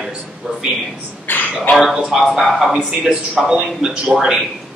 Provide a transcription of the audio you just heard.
Were females. The article talks about how we see this troubling majority.